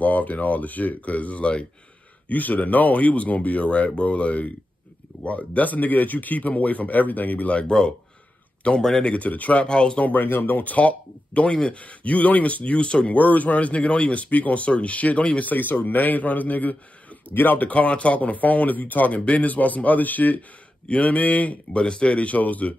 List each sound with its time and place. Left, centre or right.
0.0 s speech: left
2.2 s speech: left
7.4 s speech: left
9.1 s speech: left
9.7 s speech: left
10.0 s speech: left
12.7 s speech: left
13.1 s speech: left
15.5 s speech: left
19.2 s speech: left
20.9 s speech: left
21.7 s speech: left
22.1 s speech: left